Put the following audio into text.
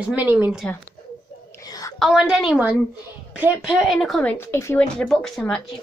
Miniminter. Oh, and anyone, put in the comments if you went to the boxing match.